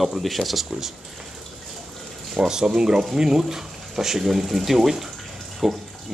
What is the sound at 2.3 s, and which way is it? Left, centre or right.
Speech, centre.